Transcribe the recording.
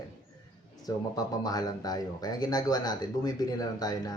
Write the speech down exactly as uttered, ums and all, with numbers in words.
So mapapamahalan tayo. Kaya ginagawa natin, bumibili na lang tayo ng